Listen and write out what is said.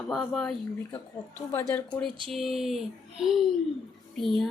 বাবা, ইউভিকা কত বাজার করেছে। পেঁয়াজ।